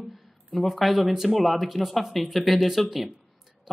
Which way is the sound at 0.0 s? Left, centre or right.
Centre.